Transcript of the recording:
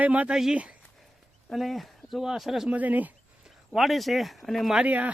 જય માતાજી. અને જો આ સરસ મજાની વાડી છે અને મારી આ.